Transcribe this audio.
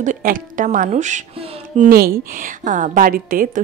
শুধু একটা মানুষ নেই বাড়িতে, তো।